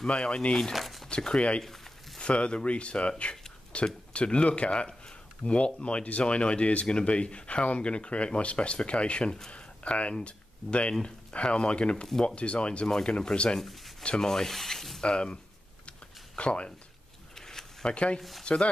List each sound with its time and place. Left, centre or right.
0.0 s speech: left
0.7 s a sound: centre
1.0 s speech: left
9.5 s a sound: left
10.2 s speech: left
13.6 s speech: centre
15.0 s speech: left
16.3 s speech: left
17.4 s a sound: centre
17.8 s speech: left